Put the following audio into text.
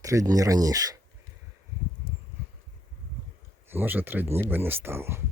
3 дні раніше. Може, 3 дні би не стало.